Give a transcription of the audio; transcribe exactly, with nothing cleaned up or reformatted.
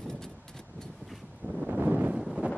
(no speech)